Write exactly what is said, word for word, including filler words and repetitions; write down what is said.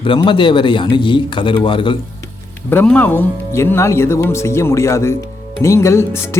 பிரம்மதேவரை அணுகி கதறுவார்கள். பிரம்மாவும் என்னால் எதுவும் செய்ய முடியாது, நீங்கள் ஸ்ரீ.